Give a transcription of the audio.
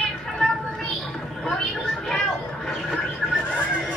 Come over me. I'll give you some help.